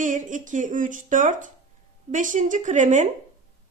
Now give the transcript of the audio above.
1, 2, 3, 4, 5. Kremin.